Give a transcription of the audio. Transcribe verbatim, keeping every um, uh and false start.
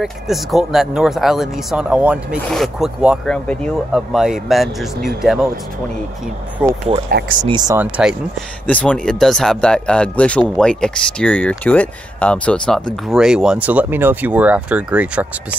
This is Colton at North Island Nissan. I wanted to make you a quick walk around video of my manager's new demo. It's a twenty eighteen Pro four X Nissan Titan. This one, it does have that uh, glacial white exterior to it, um, so it's not the gray one. So let me know if you were after a gray truck specifically.